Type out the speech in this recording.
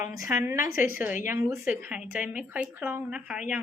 2 ชั้นนั่งเฉยๆยังรู้สึกหายใจไม่ค่อยคล่องนะคะยัง